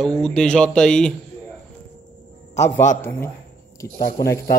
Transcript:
É o DJI Avata, né? Que está conectado.